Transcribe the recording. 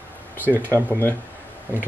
See the clamp on there.